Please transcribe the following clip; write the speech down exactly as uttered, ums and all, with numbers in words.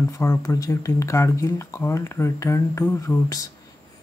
For a project in Kargil called Return to Roots.